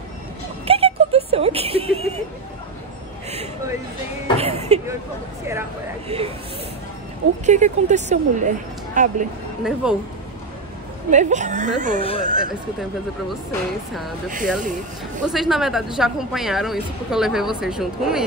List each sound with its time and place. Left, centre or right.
0.7 s a sound: centre
4.4 s a sound: centre
6.0 s speech: centre
7.4 s speech: centre
9.8 s a woman's voice: centre
11.1 s speech: centre
12.0 s speech: centre
13.3 s a woman's voice: centre
14.6 s speech: right
15.2 s a woman's voice: centre